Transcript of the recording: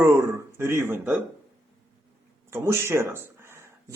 Рівень, так? Тому ще раз.